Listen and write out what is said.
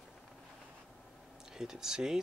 Heated seats.